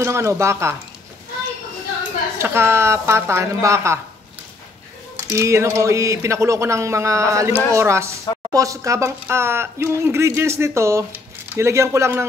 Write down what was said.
Ng ano, baka. Tsaka pata ng baka. Pinakulo ko ng mga 5 oras. Tapos habang yung ingredients nito, nilagyan ko lang ng